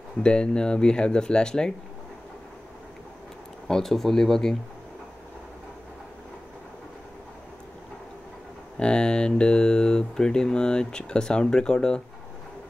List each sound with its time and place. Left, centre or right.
0.2 s speech: centre
3.6 s speech: centre
8.7 s speech: centre